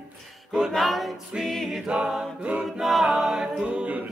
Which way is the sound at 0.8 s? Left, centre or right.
Centre.